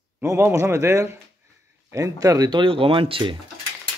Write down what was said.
Nos vamos a meter en territorio comanche.